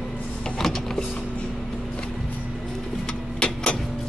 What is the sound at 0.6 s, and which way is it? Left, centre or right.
Power windows, centre.